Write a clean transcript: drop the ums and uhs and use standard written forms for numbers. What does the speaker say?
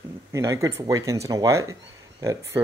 You know, good for weekends and away, but for